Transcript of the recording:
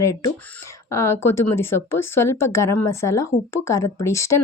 ಕೊತ್ತಂಬರಿ ಸೊಪ್ಪು, ಸ್ವಲ್ಪ ಗರಂ ಮಸಾಲ, ಉಪ್ಪು, ಖಾರದ ಪುಡಿ ಇಷ್ಟೇ.